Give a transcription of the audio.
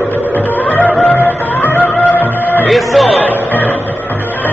Isso!